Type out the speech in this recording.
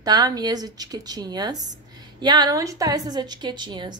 Tá? Minhas etiquetinhas. E onde tá essas etiquetinhas?